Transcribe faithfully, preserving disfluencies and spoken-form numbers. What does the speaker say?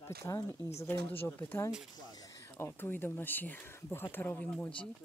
Pytań i zadają dużo pytań. O, tu idą nasi bohaterowie młodzi.